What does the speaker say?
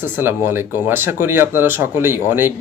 আসসালামু আলাইকুম। আশা করি আপনারা সকলেই অনেক